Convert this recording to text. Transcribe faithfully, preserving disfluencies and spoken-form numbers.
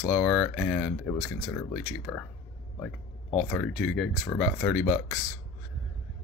Slower, and it was considerably cheaper. Like all thirty-two gigs for about thirty bucks.